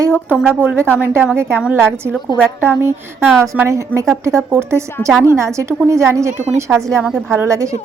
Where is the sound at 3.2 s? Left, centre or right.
Centre.